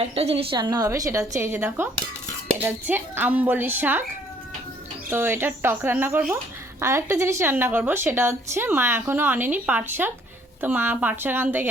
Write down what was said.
একটা জিনিস রান্না হবে, সেটা হচ্ছে এই যে দেখো, এটা হচ্ছে আমবলি শাক। তো এটা টক রান্না করব। আর একটা জিনিস রান্না করব, সেটা হচ্ছে মা এখনও আনেনি পাট শাক। তো মা পাট শাক আনতে।